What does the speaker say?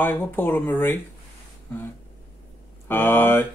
Hi, we're Paul and Marie. Hi.